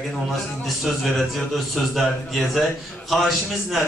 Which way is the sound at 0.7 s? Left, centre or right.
Centre.